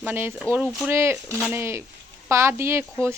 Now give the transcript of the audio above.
মানে ওর উপরে মানে পা দিয়ে।